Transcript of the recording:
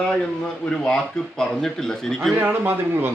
എന്ന് ഒരു വാക്ക് പറഞ്ഞിട്ടില്ല ശരിക്കും. അങ്ങനെയാണ് മാധ്യമങ്ങൾ.